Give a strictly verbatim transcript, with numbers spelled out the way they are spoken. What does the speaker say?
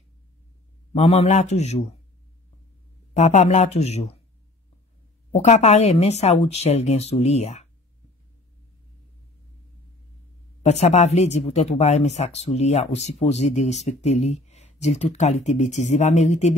Manman m la toujou. Papa m la toujou. Ou ka pa renmen sa Rutshelle gen sou li ya. But sa pa vle di poutèt ou pa renmen sa k sou li ya, ou sipoze derespekte li, di l tout kalite betiz. Li pa merite.